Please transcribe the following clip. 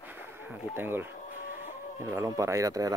Aquí tengo el galón para ir a traer.